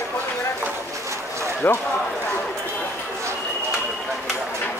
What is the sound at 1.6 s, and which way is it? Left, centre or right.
Speech, left.